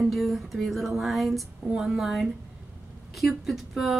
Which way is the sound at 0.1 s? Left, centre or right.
Centre.